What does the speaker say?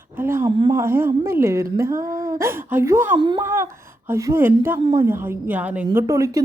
അല്ല അമ്മ, അമ്മയല്ലേ വരുന്നത്? ആ അയ്യോ അമ്മ, അയ്യോ എന്റെ അമ്മ, ഞാൻ എങ്ങോട്ട് ഒളിക്കുന്നു?